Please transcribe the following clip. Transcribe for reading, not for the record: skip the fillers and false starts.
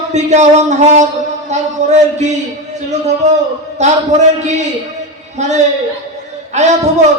রাব্বিকা ওয়ানহার। তারপরের কি শ্লোক হবো, তারপরের কি মানে আয়াত হবো?